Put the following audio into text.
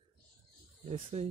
É isso aí.